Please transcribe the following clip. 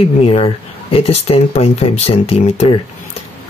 Mirror, it is 10.5 cm.